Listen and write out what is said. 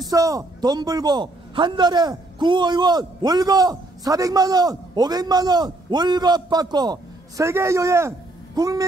돈 벌고 한 달에 구의원 월급 400만 원, 500만 원 월급 받고 세계여행 국민.